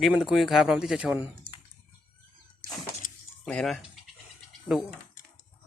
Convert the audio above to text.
นี่มันคุยขาพร้อมที่จะชน เห็นไหม ดุ